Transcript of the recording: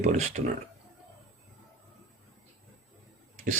పరుస్తున్నాడు.